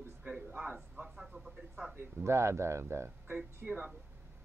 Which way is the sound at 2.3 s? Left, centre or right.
Right.